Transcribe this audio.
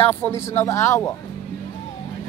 Out for at least another hour.